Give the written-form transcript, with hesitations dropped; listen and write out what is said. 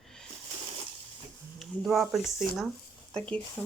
Два апельсина таких.